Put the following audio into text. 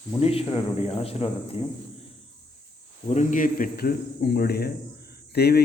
முனீஸ்வரருடைய ஆசீர்வாதத்தையும் ஒருங்கே பெற்று உங்களுடைய தேவை.